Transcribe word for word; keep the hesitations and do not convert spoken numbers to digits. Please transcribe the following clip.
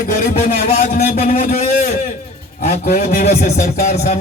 ગરીબોનો અવાજ નહીં બનવો જોઈએ. આ કોઈ દિવસે સરકાર સામે.